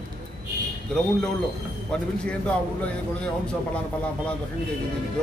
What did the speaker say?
Ground లెవెల్లో వాడిని పిలిచి ఏంటో ఆ ఊళ్ళో ఏ గొడవ, అవును సార్ పలానా పలానా పలానా రకంగా జరిగింది.